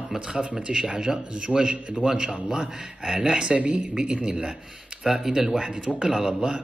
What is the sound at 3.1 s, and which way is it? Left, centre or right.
Speech, centre.